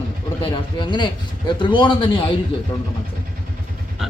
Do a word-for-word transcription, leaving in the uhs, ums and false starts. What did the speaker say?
ഇവിടുത്തെ രാഷ്ട്രീയം അങ്ങനെ ഏഹ്, ത്രികോണം തന്നെ ആയിരിക്കും ഇത്തവണത്തെ മത്സരം.